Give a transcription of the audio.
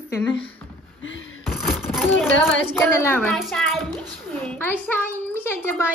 Seni. Burada başka neler var? Aşağı inmiş mi? Aşağı inmiş acaba.